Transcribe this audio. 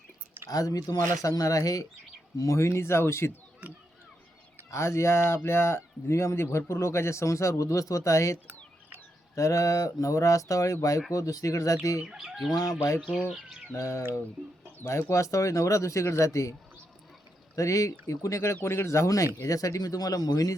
आज मी तुम्हाला सांगणार आहे मोहिनीचं औषध. आज या आपल्या दुनियामध्ये भरपूर लोकांचे संसार उद्ध्वस्त होत आहेत. तर नवरा असतावेळी बायको दुसरीकडे जाते किंवा बायको असतावेळी नवरा दुसरीकडे जाते. तर ही एकूणीकडे कोणीकडे जाऊ नये याच्यासाठी मी तुम्हाला मोहिनी.